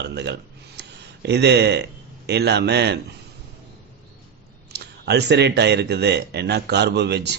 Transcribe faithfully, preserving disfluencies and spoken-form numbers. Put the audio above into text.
மருந்துகள். இது இல்லாமல் அல்சரேட் ஆகிருக்குது என்ன கார்போவெஜ்.